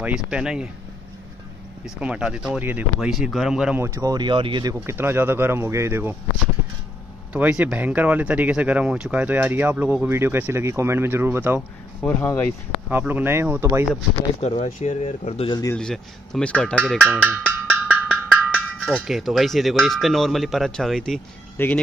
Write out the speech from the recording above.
भाई इस पे है ना ये, इसको मैं हटा देता हूँ। और ये देखो भाई ये गरम गरम हो चुका है। और यार ये देखो कितना ज़्यादा गर्म हो गया, ये देखो। तो भाई ये भयंकर वाले तरीके से गर्म हो चुका है। तो यार ये आप लोगों को वीडियो कैसी लगी कमेंट में ज़रूर बताओ। और हाँ गाइस आप लोग नए हो तो भाई सब्सक्राइब करो यार, शेयर वेयर कर दो जल्दी जल्दी से। तो मैं इसको हटा के देखता हूँ। ओके तो गाइस ये देखो इस पर नॉर्मली परत छा गई थी, लेकिन।